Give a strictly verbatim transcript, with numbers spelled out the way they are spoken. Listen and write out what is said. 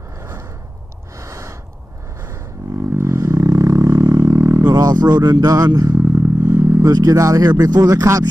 Little off-roading done. Let's get out of here before the cops.